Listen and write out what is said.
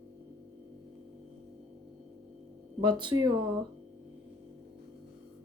Batıyor.